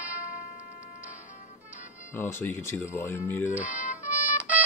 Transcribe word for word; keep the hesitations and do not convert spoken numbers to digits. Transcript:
Also, you can see the volume meter there.